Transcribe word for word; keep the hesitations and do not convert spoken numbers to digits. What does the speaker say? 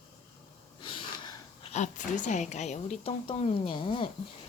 앞으로 잘 가요, 우리 똥똥이는.